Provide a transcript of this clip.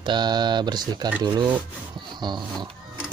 Kita bersihkan dulu.